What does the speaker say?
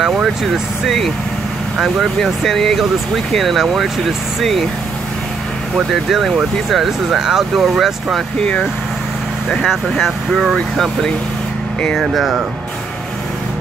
I wanted you to see, I'm going to be in San Diego this weekend, and I wanted you to see what they're dealing with. This is an outdoor restaurant here, the Half and Half Brewery Company, and